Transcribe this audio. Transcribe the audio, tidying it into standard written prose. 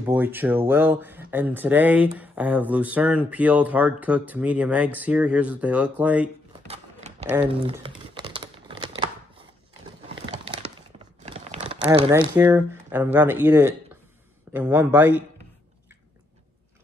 Boy Chill Will, and today I have Lucerne peeled hard cooked medium eggs here. Here's what they look like. And I have an egg here, and I'm gonna eat it in one bite.